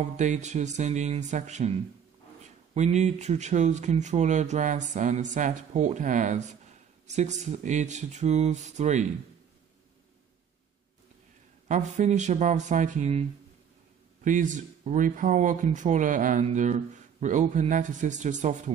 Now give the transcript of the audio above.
Data sending section. We need to choose controller address and set port as 6823. After finish above setting, please repower controller and reopen NetAssist software.